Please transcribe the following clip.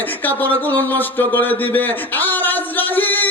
কাপড়গুলো নষ্ট করে দিবে। আর আজরাইল।